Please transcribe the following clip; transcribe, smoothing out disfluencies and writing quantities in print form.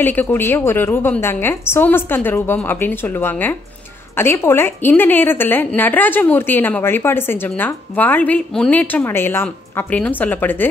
அளிக்கக்கூடிய ஒரு ரூபம் தாங்க சோமஸ்கந்த ரூபம் அப்படின்னு சொல்லுவாங்க. அதே போல இந்த நேரத்தில் நடராஜ மூர்த்தியை நம்ம வழிபாடு செஞ்சோம்னா வாழ்வில் முன்னேற்றம் அடையலாம் அப்படின்னு சொல்லப்படுது.